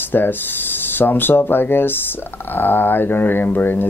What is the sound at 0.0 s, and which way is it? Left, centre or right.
Speech, left.